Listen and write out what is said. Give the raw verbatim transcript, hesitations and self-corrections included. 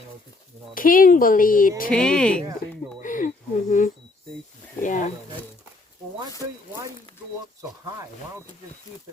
King bolete. King. Mhm. Yeah. Well, why do you, why do you go up so high? Why don't you just keep it?